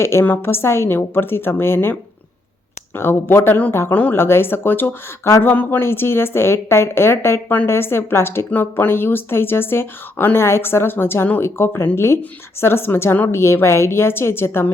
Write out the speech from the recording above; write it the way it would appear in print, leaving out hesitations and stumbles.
એમાં ફસાઈને ઉપરથી તમે એને બોટલનું ઢાંકણું લગાવી શકો છો. કાઢવામાં પણ ઇઝી રહેશે, એર ટાઈટ પણ રહેશે, પ્લાસ્ટિકનો પણ યુઝ થઈ જશે અને આ એક સરસ મજાનું ઇકો ફ્રેન્ડલી સરસ મજાનો ડીઆઈવાય આઈડિયા છે જે તમે.